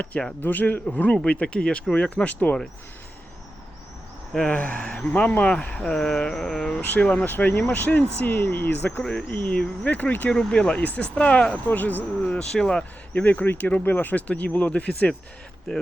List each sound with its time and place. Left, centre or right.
0.4 s speech: left
4.4 s speech: left
4.8 s speech: centre
5.1 s speech: left; by 6.8 s centre
6.8 s speech: left
7.3 s speech: left
9.4 s speech: centre
9.8 s speech: left
10.3 s speech: centre
10.8 s speech: left
11.7 s speech: left
12.4 s speech: centre
13.2 s speech: left